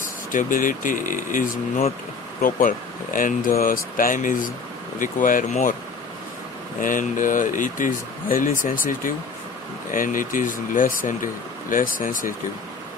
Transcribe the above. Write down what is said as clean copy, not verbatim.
Stability is not proper and the time is required more, and it is highly sensitive and it is less sensitive.